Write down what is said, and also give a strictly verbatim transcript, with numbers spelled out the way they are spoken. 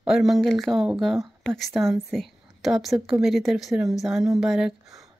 और मंगल का होगा पाकिस्तान से। तो आप सबको मेरी तरफ से रमज़ान मुबारक।